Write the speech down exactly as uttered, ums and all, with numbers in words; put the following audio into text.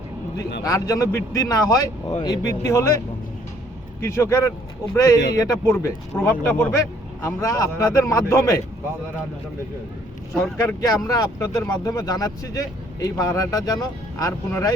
আর যেন বৃদ্ধি না হয়। এই বৃদ্ধি হলে কৃষকের উপরে এই এটা পড়বে, প্রভাবটা পড়বে। আমরা আপনাদের মাধ্যমে সরকারকে আমরা আপনাদের মাধ্যমে জানাচ্ছি যে এই ভাড়াটা যেন আর পুনরায়।